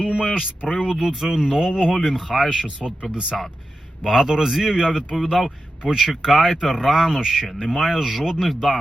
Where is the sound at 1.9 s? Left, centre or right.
Centre.